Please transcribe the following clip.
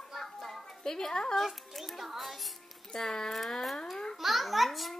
Baby, oh. $3. Down. Mom,